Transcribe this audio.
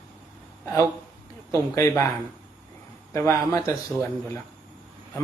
เอาต้มไก่บ้าน แต่ว่าเอามาแต่สวนพู้นล่ะ